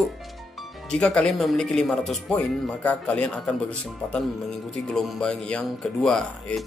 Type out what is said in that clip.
Jika kalian memiliki 500 poin, maka kalian akan berkesempatan mengikuti gelombang yang kedua, yaitu.